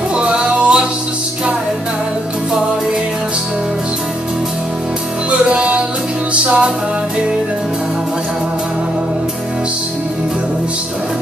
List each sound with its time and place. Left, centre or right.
0.1 s music: right
5.5 s music: centre